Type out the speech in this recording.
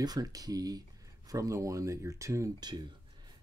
Different key from the one that you're tuned to.